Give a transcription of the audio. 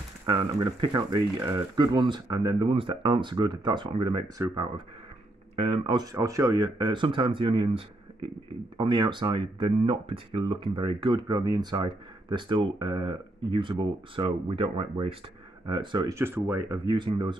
And I'm going to pick out the good ones, and then the ones that aren't so good, that's what I'm going to make the soup out of. I'll show you. Sometimes the onions on the outside, they're not particularly looking very good, but on the inside they're still usable, so we don't like waste. So it's just a way of using those